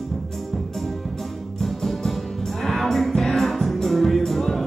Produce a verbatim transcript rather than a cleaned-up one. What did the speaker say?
I went down to the river.